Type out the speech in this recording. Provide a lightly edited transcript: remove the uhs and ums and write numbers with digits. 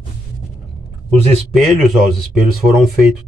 Os espelhos, ó, os espelhos foram feitos.